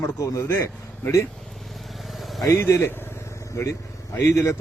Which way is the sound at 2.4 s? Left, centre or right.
Left.